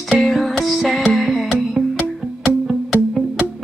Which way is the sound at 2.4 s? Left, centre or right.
Centre.